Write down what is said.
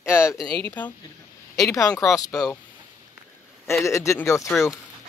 An 80 pound? 80 pound crossbow. It didn't go through.